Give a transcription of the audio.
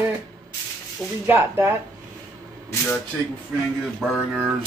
We got that. We got chicken fingers, burgers.